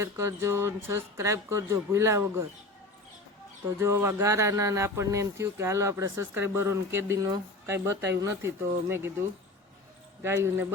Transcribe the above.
કરજો, સબસ્ક્રાઈબ કરજો ભૂલા વગર. તો જો આવા ગારાના ને આપણને એમ થયું કે હાલો આપણે સબસ્ક્રાઈબરોને કેદીનો કાંઈ બતાવ્યું નથી, તો મેં કીધું ગાયુંને.